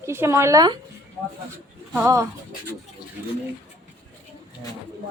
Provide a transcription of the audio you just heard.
কিসে ময়লা? হ।